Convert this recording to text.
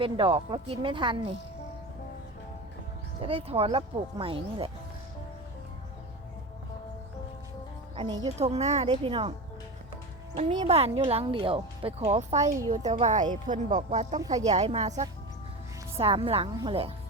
เป็นดอกเรากินไม่ทันนี่ จะได้ถอนแล้วปลูกใหม่นี่แหละ อันนี้อยู่ทงหน้าได้พี่น้อง มันมีบ้านอยู่หลังเดียว ไปขอไฟอยู่แต่ว่าไอ้เพิ่นบอกว่าต้องขยายมาสักสามหลังมาแหละ